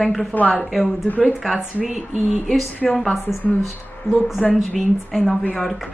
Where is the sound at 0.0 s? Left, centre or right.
Centre.